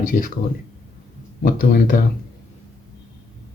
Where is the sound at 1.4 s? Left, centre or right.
Left.